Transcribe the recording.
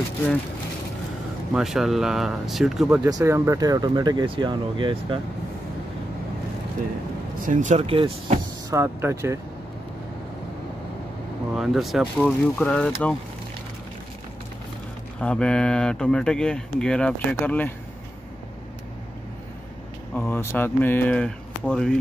सकते हैं माशाल्लाह। सीट के ऊपर जैसे ही हम बैठे automatic AC on हो गया इसका, सेंसर के साथ टच है। और अंदर से आपको व्यू करा देता हूँ। आप ऑटोमेटिक है, गियर आप चेक कर लें। और साथ में ये 4 व्हील।